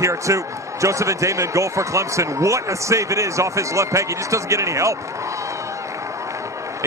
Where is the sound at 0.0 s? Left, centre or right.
Right.